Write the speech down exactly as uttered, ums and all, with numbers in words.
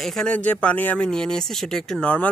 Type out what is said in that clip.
এখানে যে পানি আমি নিয়ে নিয়েছি সেটি একটি নর্মাল।